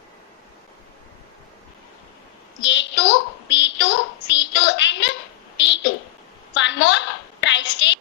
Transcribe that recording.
A2, B2, C2 and D2. One more tri-state.